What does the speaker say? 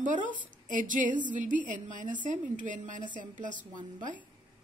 Number of edges will be n minus m into n minus m plus 1 by.